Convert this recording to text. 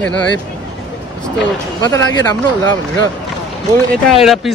छैन है। यस्तो मलाई लाग्यो राम्रो होला भनेर। बरु यता आएर।